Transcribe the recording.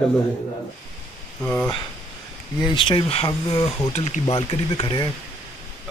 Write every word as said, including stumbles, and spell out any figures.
ये इस टाइम हम होटल की बालकनी में खड़े हैं।